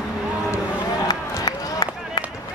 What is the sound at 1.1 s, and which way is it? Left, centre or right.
Run, left.